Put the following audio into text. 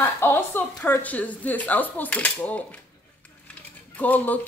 I also purchased this. I was supposed to go look.